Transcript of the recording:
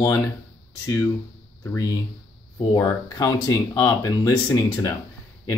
1, 2, 3, 4, counting up and listening to them. In